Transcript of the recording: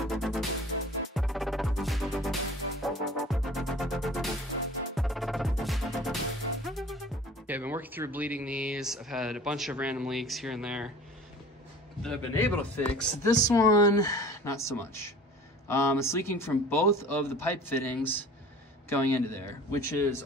Okay, I've been working through bleeding these. I've had a bunch of random leaks here and there that I've been able to fix. This one, not so much. It's leaking from both of the pipe fittings going into there, which is